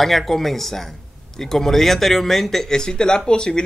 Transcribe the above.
Van a comenzar. Y como le dije anteriormente, existe la posibilidad.